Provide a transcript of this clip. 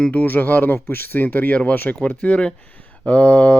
Дуже гарно впишеться інтер'єр вашої квартири.